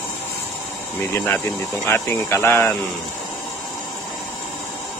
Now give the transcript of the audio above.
Gamitin natin ditong ating kalan.